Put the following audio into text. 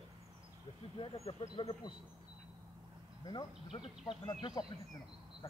Je suis bien que tu es prêt, tu lèves le pouce. Maintenant, je veux que tu fasses maintenant deux fois plus vite maintenant.